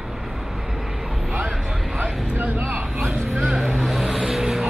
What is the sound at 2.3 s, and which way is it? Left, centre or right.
Vehicle, right.